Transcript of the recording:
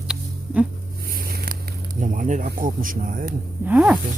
Normal nicht abroben schneiden. Ja.